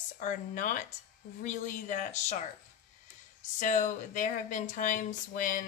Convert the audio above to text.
Are not really that sharp. So there have been times when